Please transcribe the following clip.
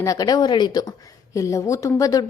ಕಡೆ ಹೊರಳಿತು. ಎಲ್ಲವೂ ತುಂಬ ದೊಡ್ಡ.